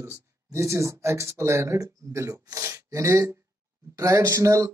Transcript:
This is explained below. यानी traditional.